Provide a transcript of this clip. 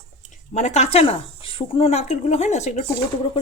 মানে কাঁচা না, শুকনো নারকেলগুলো হয় না, সেগুলো টুকরো টুকরো করে।